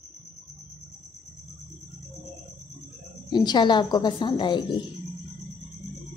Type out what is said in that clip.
इंशाल्लाह आपको पसंद आएगी।